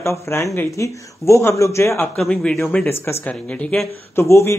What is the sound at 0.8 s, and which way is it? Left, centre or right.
Speech, left.